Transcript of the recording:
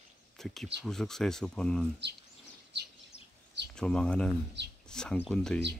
특히 부석사에서 보는 조망하는 산군들이.